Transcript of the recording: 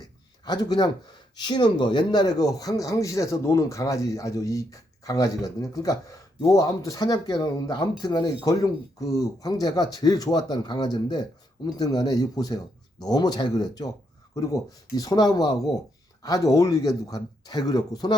아주 그냥 쉬는 거, 옛날에 그 황실에서 노는 강아지, 아주 이 강아지거든요. 그러니까 요 아무튼 사냥개라는데 아무튼 간에 건륭 그 황제가 제일 좋았다는 강아지인데 아무튼 간에 이 보세요. 너무 잘 그렸죠. 그리고 이 소나무하고 아주 어울리게도 잘 그렸고 소나무.